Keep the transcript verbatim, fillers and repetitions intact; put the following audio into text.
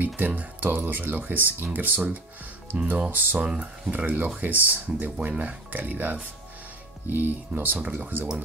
Eviten todos los relojes Ingersoll, no son relojes de buena calidad y no son relojes de buenos.